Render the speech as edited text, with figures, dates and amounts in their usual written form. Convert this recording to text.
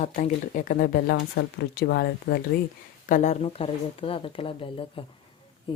ಹತ್ತಂಗಿಲ್ಲ ರೀ. ಯಾಕಂದ್ರೆ ಬೆಲ್ಲ ಒಂದು ಸ್ವಲ್ಪ ರುಚಿ ಭಾಳ ಇರ್ತದಲ್ಲ ರೀ, ಕಲರ್ನು ಕರ್ರಗಿರ್ತದೆ. ಅದಕ್ಕೆಲ್ಲ ಬೆಲ್ಲಕ್ಕೆ.